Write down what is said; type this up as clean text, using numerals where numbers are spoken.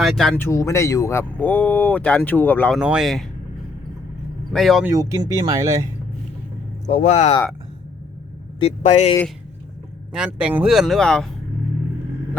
อาจารย์ชูไม่ได้อยู่ครับ โอ้จานชูกับเราน้อย ไม่ยอมอยู่กินปีใหม่เลย บอกว่า ติดไป งานแต่งเพื่อนหรือเปล่า